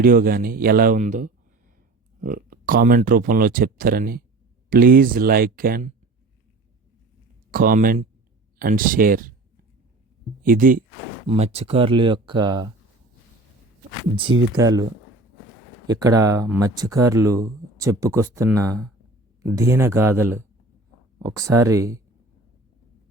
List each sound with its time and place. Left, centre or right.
0.0 s speech: right
7.5 s speech: right
10.4 s speech: right; by 12.7 s centre
14.5 s speech: centre
15.9 s speech: centre